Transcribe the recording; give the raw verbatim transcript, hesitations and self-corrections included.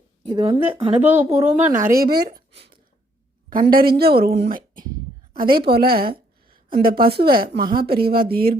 இது வந்து அனுபவபூர்வமாக நிறைய பேர் கண்டறிஞ்ச ஒரு உண்மை. அதே போல் அந்த பசுவை மகா பெரியவா தீர்க்க.